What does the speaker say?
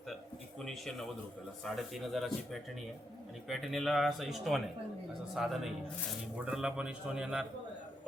तर 1990 रुपयाला 3500ची पैठणी आहे आणि पैठणीला असं स्टोन आहे, असं साधं नाही आहे. आणि बॉर्डरला पण स्टोन येणार.